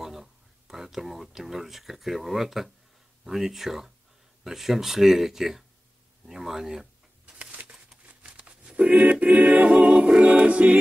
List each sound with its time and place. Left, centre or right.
0.0 s speech: centre
7.6 s a sound: centre
8.1 s choir: right
10.2 s music: right